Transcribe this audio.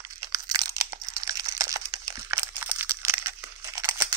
(no speech)